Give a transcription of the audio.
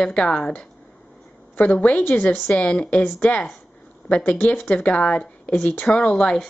Of God. For the wages of sin is death, but the gift of God is eternal life.